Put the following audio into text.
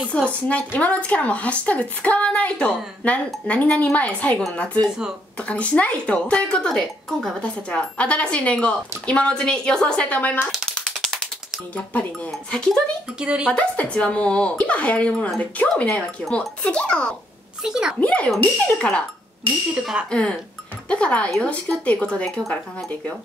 そうしないと。今のうちからもうハッシュタグ使わないと、何々前最後の夏とかにしないと。ということで、今回私たちは新しい年号、今のうちに予想したいと思います。やっぱりね、先取り。先取り。私たちはもう今流行りのものなんて興味ないわけよ。もう次の未来を見てるから。見てるから。うん。だからよろしくっていうことで、今日から考えていくよ。